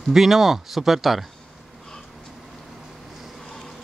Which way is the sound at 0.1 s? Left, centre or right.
Centre.